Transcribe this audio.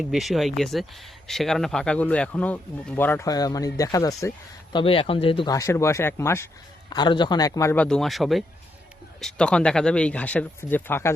বেশি হয়ে গেছে, সে কারণে ফাঁকাগুলো এখনও ভরাট হয় মানে দেখা যাচ্ছে। তবে এখন যেহেতু ঘাসের বয়স 1 মাস, আরও যখন 1 মাস বা 2 মাস হবে তখন দেখা যাবে এই ঘাসের যে ফাঁকা।